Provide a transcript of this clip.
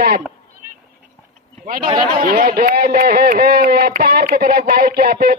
ये गेंद हो, अंपायर की तरफ वाइड की अपील।